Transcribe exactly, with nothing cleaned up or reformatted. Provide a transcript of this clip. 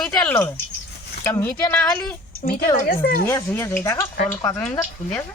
মিটের লোক তা মিটে না হলে মিটে লেগেছে? হয়েছে হয়েছে দেখো খোল কত সুন্দর খুলেছে।